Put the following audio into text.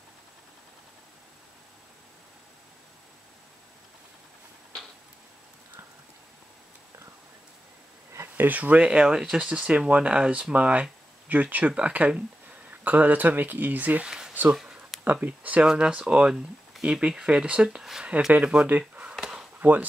It's Ray Elliott, just the same one as my YouTube account, because I just want to make it easy. So I'll be selling this on eBay very soon if anybody wants.